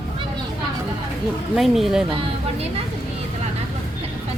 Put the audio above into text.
ไม่มีเลยเหรอ วันนี้น่าจะมีตลาดนัด